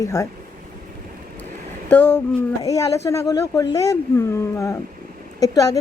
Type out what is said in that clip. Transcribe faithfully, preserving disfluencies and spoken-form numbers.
হয়। তো এই আলোচনাগুলো করলে একটু আগে।